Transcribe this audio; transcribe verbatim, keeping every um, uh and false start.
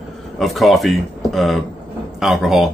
of coffee, uh, alcohol.